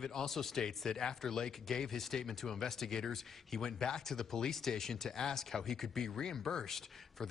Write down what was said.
It also states that after Lake gave his statement to investigators, he went back to the police station to ask how he could be reimbursed for the